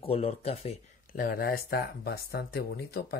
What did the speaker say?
Color café. La verdad está bastante bonito.